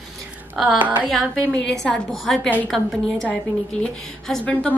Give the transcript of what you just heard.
यहाँ पे मेरे साथ बहुत प्यारी कंपनी है चाय पीने के लिए। हस्बैंड तो।